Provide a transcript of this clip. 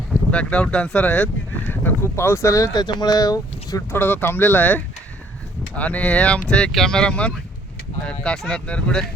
Background dancer आहेत. खूप पाऊस आलेला, त्याच्यामुळे शूट थोडासा थांबलेला आहे. आणि हे आमचे कॅमेरामन काशीनाथ निरगुडे.